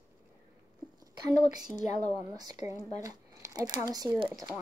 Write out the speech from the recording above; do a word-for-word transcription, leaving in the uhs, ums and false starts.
Kind of looks yellow on the screen, but I promise you it's orange.